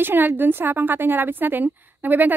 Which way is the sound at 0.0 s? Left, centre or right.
Right.